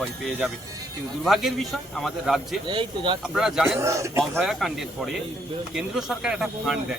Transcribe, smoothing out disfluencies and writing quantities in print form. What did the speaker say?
পেয়ে যাবে। কিন্তু দুর্ভাগ্যের বিষয়, আমাদের রাজ্যে আপনারা জানেন অভয়াকাণ্ডের পরে কেন্দ্র সরকার একটা ফান্ড দেয়।